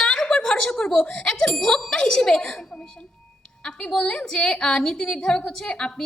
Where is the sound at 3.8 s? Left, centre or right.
Centre.